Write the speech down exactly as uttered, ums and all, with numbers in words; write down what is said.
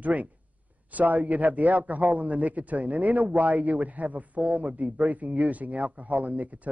Drink. So you'd have the alcohol and the nicotine, and in a way you would have a form of debriefing using alcohol and nicotine.